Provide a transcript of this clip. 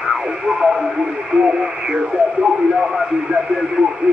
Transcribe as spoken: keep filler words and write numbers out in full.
On va faire des émissions, une station qui lance des appels pour.